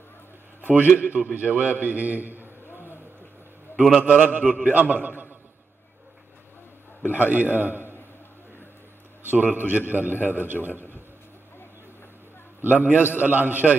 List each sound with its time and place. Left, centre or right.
0.6 s a man's voice: right
4.0 s a man's voice: right
7.1 s a man's voice: right
9.2 s a man's voice: right
12.6 s a man's voice: right